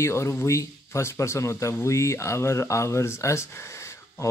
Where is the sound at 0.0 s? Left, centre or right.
Left.